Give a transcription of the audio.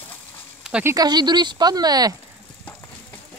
Taky každý druhý spadne.